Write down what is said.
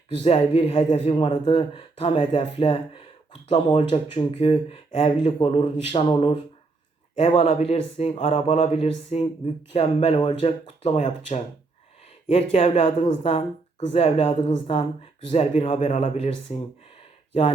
Güzel bir hedefin vardı. Tam hedefle. Kutlama olacak çünkü. Evlilik olur, nişan olur. Ev alabilirsin, araba alabilirsin. Mükemmel olacak, kutlama yapacaksın. Erkek evladınızdan, kız evladınızdan güzel bir haber alabilirsin. Yani.